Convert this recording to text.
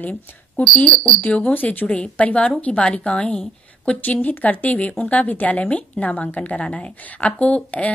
कुटीर उद्योगों से जुड़े परिवारों की बालिकाएं को चिन्हित करते हुए उनका विद्यालय में नामांकन कराना है। आपको।